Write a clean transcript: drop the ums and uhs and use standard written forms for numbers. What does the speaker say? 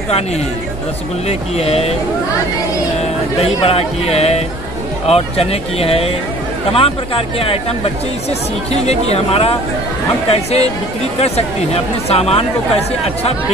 दुकानें हैं, रसगुल्ले की है, दही बड़ा की है और चने की है, तमाम प्रकार के आइटम। बच्चे इसे सीखेंगे कि हम कैसे बिक्री कर सकते हैं, अपने सामान को कैसे अच्छा।